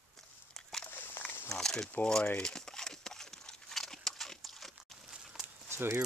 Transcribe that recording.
Oh, good boy. So here